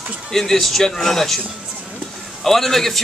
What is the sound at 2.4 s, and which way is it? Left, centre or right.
Speech, centre.